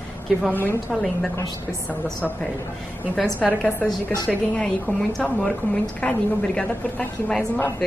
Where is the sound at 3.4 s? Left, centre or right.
Centre.